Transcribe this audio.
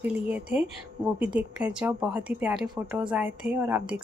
भी लिए थे, वो भी देख कर जाओ, बहुत ही प्यारे फ़ोटोज़ आए थे। और आप देख।